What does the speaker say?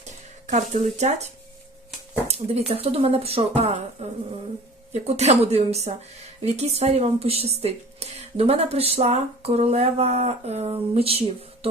Карти летять. Дивіться, хто до мене прийшов? Яку тему дивимося? В якій сфері вам пощастить? До мене прийшла королева мечів.